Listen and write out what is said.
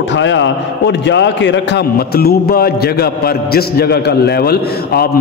उठाया और जाके रखा मतलूबा जगह पर, जिस जगह का लेवल आप।